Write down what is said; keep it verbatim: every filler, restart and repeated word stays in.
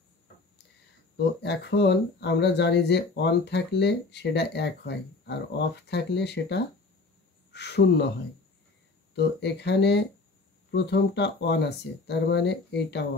তো এখন আমরা জানি যে অন থাকলে সেটা এক হয় আর অফ থাকলে সেটা শূন্য হয়। তো এখানে প্রথমটা অন আছে, তার মানে এইটা।